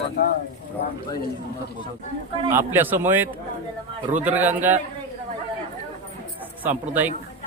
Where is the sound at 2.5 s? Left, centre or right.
Centre.